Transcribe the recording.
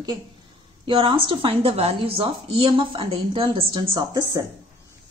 Okay. You are asked to find the values of EMF and the internal resistance of the cell.